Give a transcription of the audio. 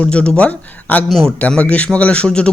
সূর্য ডুবার আগ মুহূর্তে। আমরা গ্রীষ্মকালে সূর্য।